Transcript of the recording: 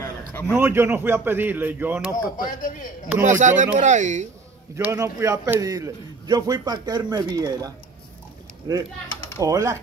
No, yo no fui a pedirle, yo no fui. ¿Tú pasaste por ahí? Yo no fui a pedirle. Yo fui para que él me viera. Hola.